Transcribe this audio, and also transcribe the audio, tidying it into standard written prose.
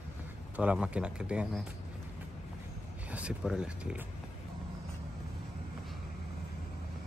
Todas las máquinas que tiene. Y así por el estilo.